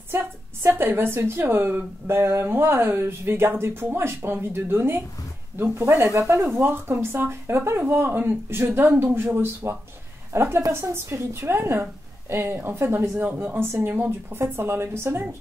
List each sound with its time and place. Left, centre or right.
0.1 s a woman's voice: right
13.9 s speech: right
14.5 s a woman's voice: right